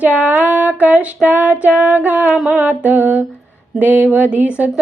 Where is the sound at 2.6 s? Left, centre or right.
Centre.